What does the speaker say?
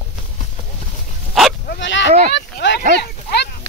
Up.